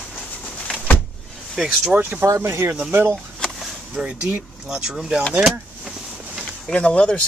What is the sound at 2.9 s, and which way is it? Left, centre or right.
Speech, right.